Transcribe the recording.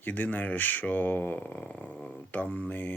Єдине, що там не.